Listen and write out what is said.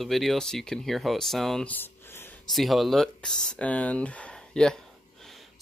The video so you can hear how it sounds, see how it looks, and yeah.